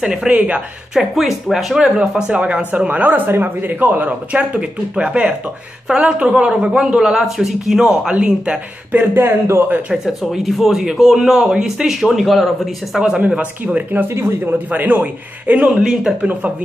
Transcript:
Se ne frega, cioè questo è Kolarov è venuto a farsi la vacanza romana. Ora staremo a vedere Kolarov, certo che tutto è aperto. Fra l'altro Kolarov, quando la Lazio si chinò all'Inter perdendo, cioè nel senso i tifosi con gli striscioni, Kolarov disse: sta cosa a me mi fa schifo perché i nostri tifosi devono tifare noi e non l'Inter per non far vincere.